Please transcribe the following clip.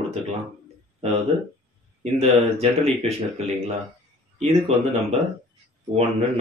கொடுத்துக்கலாம். அதாவது இந்த ஜென்ரல் ஈக்குவேஷன் இருக்கு இல்லைங்களா, இதுக்கு வந்து நம்ம 1ன்னு.